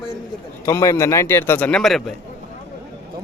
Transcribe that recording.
98, 98,000. Number 70.